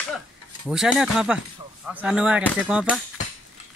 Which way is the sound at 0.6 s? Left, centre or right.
Centre.